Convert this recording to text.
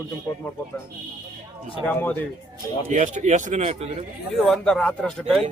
ತುಂಬ್ಕೋತ ಮಾಡ್ಕೋತ ಶ್ರೀರಾಮದೇವಿ. ಎಷ್ಟು ದಿನ ಇರ್ತದ್ರಿ? ಇದು ಒಂದ್ ರಾತ್ರಿ ಅಷ್ಟೇ. ಬೆಳಗ್ಗೆ.